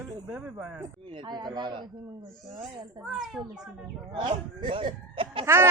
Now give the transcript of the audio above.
Baby bye. Swimming.